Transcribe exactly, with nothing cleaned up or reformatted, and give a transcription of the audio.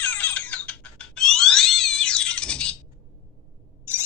(no speech)